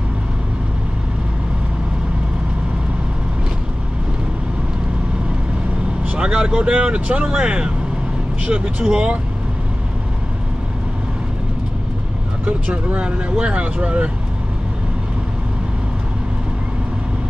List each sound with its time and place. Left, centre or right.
6.0 s speech: right
12.4 s speech: right